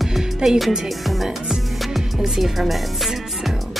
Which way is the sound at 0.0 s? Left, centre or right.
Centre.